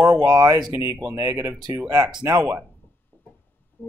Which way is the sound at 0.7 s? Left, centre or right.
Right.